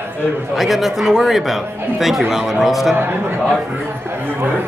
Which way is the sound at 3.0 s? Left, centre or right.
Right.